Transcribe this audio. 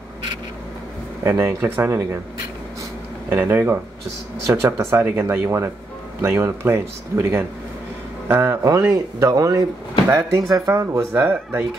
And then click sign in again. And then there you go. Just search up the site again that you wanna play and just do it again. The only bad things I found was that you